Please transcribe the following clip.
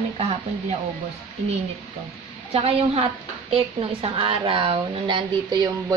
Kahapon di naubos. Ininit ko. Tsaka yung hot cake nung isang araw, nung nandito yung boy.